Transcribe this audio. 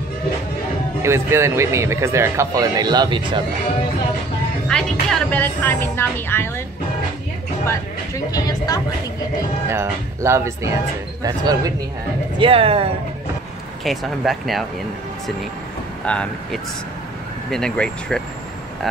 It was Bill and Whitney because they're a couple and they love each other. I think you had a better time in Nami Island, but drinking and stuff, I think you did. No, love is the answer. That's what Whitney has. Yeah! Okay, so I'm back now in Sydney. It's been a great trip.